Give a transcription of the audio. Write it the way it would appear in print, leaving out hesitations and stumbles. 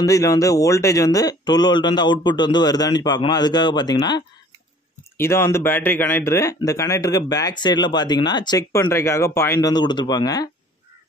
வந்து இதில் வந்து வோல்டேஜ் வந்து 12 வோல்ட் வந்து அவுட்புட் வந்து வருதான்னு பார்க்கணும். அதுக்காக பார்த்தீங்கன்னா இதான் வந்து பேட்டரி கனெக்டரு. இந்த கனெக்டருக்கு பேக் சைடில் பார்த்தீங்கன்னா செக் பண்ணுறதுக்காக பாயிண்ட் வந்து கொடுத்துருப்பாங்க.